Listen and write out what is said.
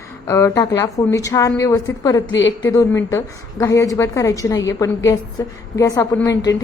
टाकला. फोडणी छान व्यवस्थित परतली 1 ते 2 मिनटं. घाई अजिबात करायची नाही आहे, पण गॅस आपण मेंटेन.